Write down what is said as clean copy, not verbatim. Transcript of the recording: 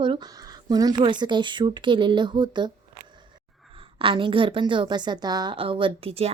करू म्हणून थोडंसं काही शूट केलेलं होतं. आणि घर पण जवळपास आता वरती जे.